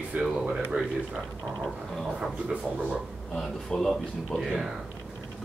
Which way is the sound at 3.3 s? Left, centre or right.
Centre.